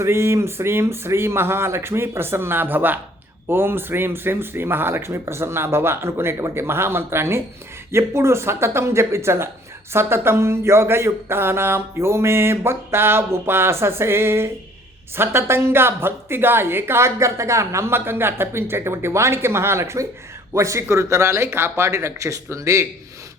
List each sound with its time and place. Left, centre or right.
0.0 s a woman's voice: right